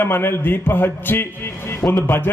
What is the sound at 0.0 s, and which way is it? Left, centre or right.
A man's voice, left.